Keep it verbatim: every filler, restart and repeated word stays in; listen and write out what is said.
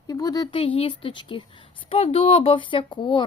І будете їсточки. Сподобався корм.